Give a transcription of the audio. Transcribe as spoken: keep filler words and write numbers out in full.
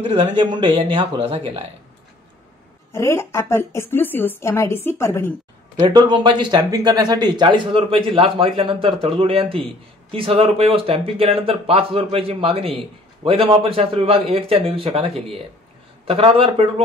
धनंजय मुंडे यांनी हा खुलासा केला आहे. Red Apple Exclusive M I D C Parbhani. Petrol पंपाची stamping करण्यासाठी चाळीस हजार रुपयाची लाच मागितल्यानंतर तडजोड यांनी तीस हजार रुपये व स्टॅम्पिंग केल्यानंतर पाच हजार रुपयाची मागणी वैधमापनशास्त्र विभाग एकच्या निरीक्षकानं केली आहे. तक्रारदार पेट्रोल.